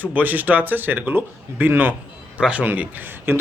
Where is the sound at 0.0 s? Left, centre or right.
Right.